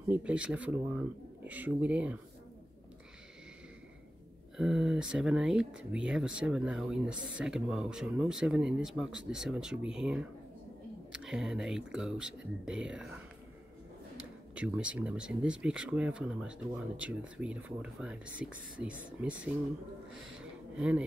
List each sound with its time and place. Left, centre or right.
0.1 s speech: centre
4.6 s speech: centre
11.2 s speech: centre